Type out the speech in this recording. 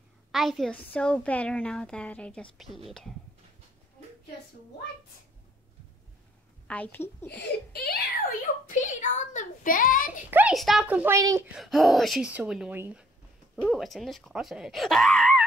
I feel so better now that I just peed. Just what? I peed. Ew, you peed on the bed? Could you stop complaining? Oh, she's so annoying. Ooh, what's in this closet? Ah!